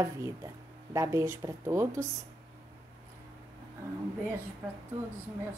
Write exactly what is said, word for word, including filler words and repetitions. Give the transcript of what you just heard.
Vida. Dá beijo para todos. Um beijo para todos meus.